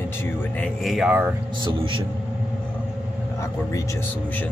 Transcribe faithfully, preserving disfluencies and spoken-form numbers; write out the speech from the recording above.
Into an A R solution, um, an aqua regia solution.